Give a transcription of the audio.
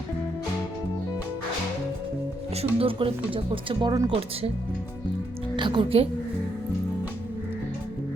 সুন্দর করে পূজা করছে, বরণ করছে ঠাকুরকে।